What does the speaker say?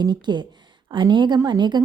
എനിക്ക് അനേകം അനേകം.